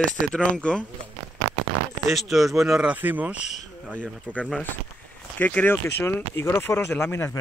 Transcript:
Este tronco, estos buenos racimos, hay unas pocas más, que creo que son higróforos de láminas